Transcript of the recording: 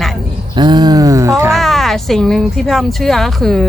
นาดนี้ เออ เพราะว่าสิ่งหนึ่งที่พี่อ้อมเชื่อก็คือ